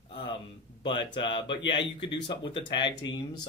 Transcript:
But yeah, you could do something with the tag teams.